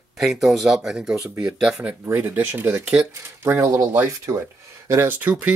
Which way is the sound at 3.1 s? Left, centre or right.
Right.